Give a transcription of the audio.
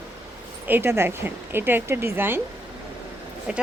এটা দেখেন, এটা একটা ডিজাইন। এটা।